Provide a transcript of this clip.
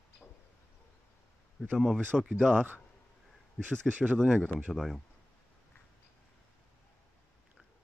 I tam ma wysoki dach i wszystkie świeże do niego tam siadają.